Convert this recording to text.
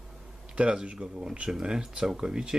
Teraz już go wyłączymy całkowicie.